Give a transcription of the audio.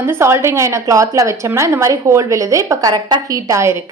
வந்து சால்டரிங் அயனை கிளாத்ல வச்சோம்னா இந்த மாதிரி ஹோல் விழுது. இப்போ கரெக்டாக ஹீட் ஆயிருக்கு.